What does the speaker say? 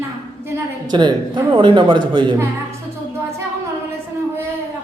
না, general. General, তার মানে অনেক নাম্বার আছে, হয়ে যাবে। হ্যাঁ, 114 আছে এখন, নর্মালাইজেশন হয়ে।